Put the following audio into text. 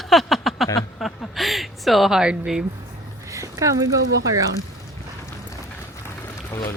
So hard, babe. Come, we go walk around. Hello.